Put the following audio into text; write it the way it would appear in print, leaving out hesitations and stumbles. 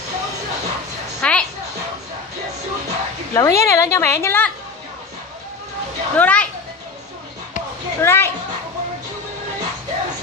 Hay. Lượm cái giấy này lên cho mẹ nhanh lên. Đưa đây. Đưa đây.